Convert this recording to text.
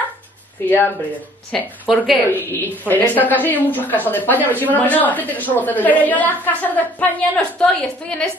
Fiambre. Sí. ¿Por qué? Y en esta casa hay muchas casas de España, a ver si van a pensar la gente que solo ceno. Pero yo en las casas de España no estoy, estoy en esta.